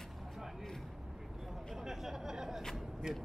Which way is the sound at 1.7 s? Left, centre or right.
Centre.